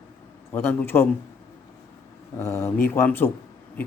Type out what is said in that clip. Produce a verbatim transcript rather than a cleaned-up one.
ขอท่านผู้ชม มีความสุขมี